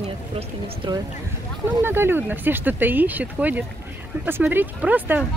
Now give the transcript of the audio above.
Нет, просто не строят. Ну, многолюдно, все что-то ищут, ходят. Ну, посмотрите, просто.